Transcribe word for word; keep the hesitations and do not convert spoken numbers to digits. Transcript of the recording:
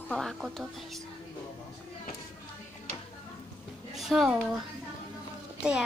Kalau aku tuh guys. So, itu ya.